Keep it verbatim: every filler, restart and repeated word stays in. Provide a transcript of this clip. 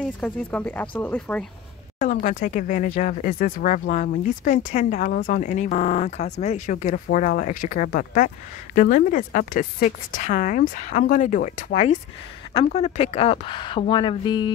These, because these gonna be absolutely free. All I'm gonna take advantage of is this Revlon. When you spend ten dollars on any Revlon cosmetics, you'll get a four dollar extra care buck back. The limit is up to six times. I'm gonna do it twice. I'm gonna pick up one of these.